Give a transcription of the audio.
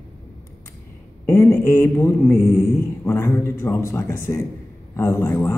Enabled me, when I heard the drums, like I said, I was like, wow.